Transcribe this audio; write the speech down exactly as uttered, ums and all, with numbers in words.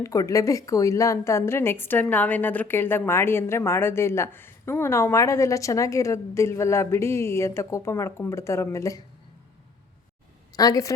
ಕೊಡಲೇಬೇಕು. ಇಲ್ಲ ಅಂತ ಅಂದರೆ ನೆಕ್ಸ್ಟ್ ಟೈಮ್ ನಾವೇನಾದರೂ ಕೇಳಿದಾಗ ಮಾಡಿ ಅಂದರೆ ಮಾಡೋದೇ ಇಲ್ಲ. ಹ್ಞೂ, ನಾವು ಮಾಡೋದೆಲ್ಲ ಚೆನ್ನಾಗಿರೋದಿಲ್ವಲ್ಲ ಬಿಡಿ ಅಂತ ಕೋಪ ಮಾಡ್ಕೊಂಬಿಡ್ತಾರೆ ಆಮೇಲೆ. ಹಾಗೆ.